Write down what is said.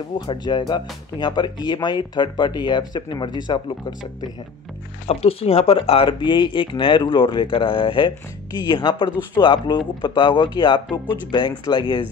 वो हट जाएगा। तो यहाँ पर EMI third party app से अपनी मर्जी से आप लोग कर सकते हैं। अब दोस्तों यहाँ पर RBI एक नया रूल और लेकर आया है कि यहाँ पर दोस्तों आप लोगों को पता होगा कि आपको कुछ बैंक्स लाइक।